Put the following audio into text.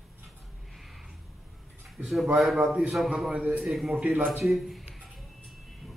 इसे बाय बाती सब खत्म हो जाते। एक मोटी इलायची।